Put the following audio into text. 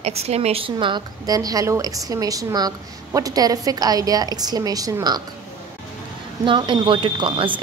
Exclamation mark, then hello, exclamation mark, what a terrific idea, exclamation mark. Now inverted commas.